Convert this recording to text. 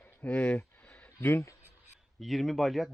Dün 20 balya.